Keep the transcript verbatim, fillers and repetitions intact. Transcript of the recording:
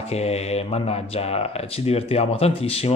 Che mannaggia, ci divertivamo tantissimo.